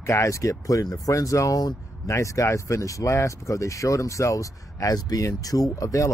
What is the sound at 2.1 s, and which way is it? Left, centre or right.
Speech, left.